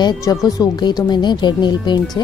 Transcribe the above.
जब वो सूख गई तो मैंने red nail paint से।